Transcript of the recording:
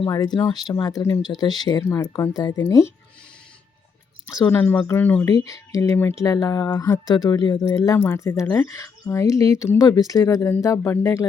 ಮಾಡಿದ್ನೋ ಅಷ್ಟು ಮಾತ್ರ ನಿಮ್ಮ ಜೊತೆ ಶೇರ್ ಮಾಡ್ಕೊತಾ ಇದ್ದೀನಿ. ಸೊ ನನ್ನ ಮಗಳು ನೋಡಿ ಇಲ್ಲಿ ಮೆಟ್ಲೆಲ್ಲ ಹತ್ತೋದು ಇಳಿಯೋದು ಎಲ್ಲ ಮಾಡ್ತಿದ್ದಾಳೆ. ಇಲ್ಲಿ ತುಂಬ ಬಿಸಿಲಿರೋದ್ರಿಂದ ಬಂಡೆಗಳೆಲ್ಲ.